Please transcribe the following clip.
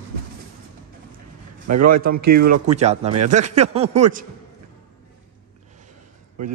Meg rajtam kívül a kutyát nem érdekli amúgy. Hogy.